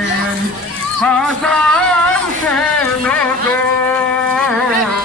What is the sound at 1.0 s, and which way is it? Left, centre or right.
Music, centre.